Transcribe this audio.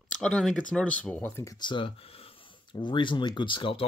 I don't think it's noticeable. I think it's a reasonably good sculpt.